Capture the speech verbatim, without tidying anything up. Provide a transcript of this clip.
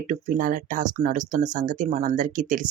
Finale task నడుస్తున్న సంగతి మనందరికీ తెలిసి.